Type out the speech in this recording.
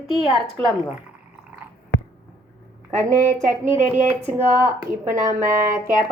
ஊற்றி அரைச்சிக்கலாமுங்க. கண்ணு சட்னி ரெடி ஆயிடுச்சுங்க. இப்போ நாம்.